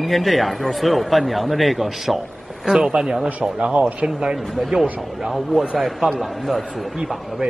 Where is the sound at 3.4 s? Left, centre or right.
Right.